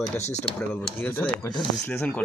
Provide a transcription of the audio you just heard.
এটা সিস্টেম করে বলবো, ঠিক আছে? এটা বিশ্লেষণ।